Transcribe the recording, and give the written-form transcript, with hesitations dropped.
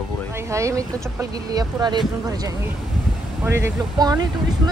हाय हाय, मेरी तो चप्पल गिर है, पूरा रेत में भर जाएंगे। और ये देख लो पानी तो इसमें।